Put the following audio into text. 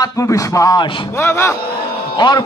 आत्मविश्वास और।